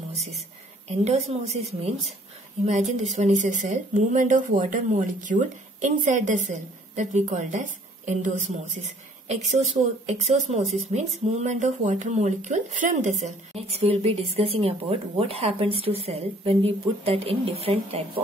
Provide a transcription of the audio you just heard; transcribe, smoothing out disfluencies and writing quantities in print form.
Endosmosis means, imagine this one is a cell, movement of water molecule inside the cell, that we call as endosmosis. Exosmosis means movement of water molecule from the cell. Next, we will be discussing about what happens to cell when we put that in different type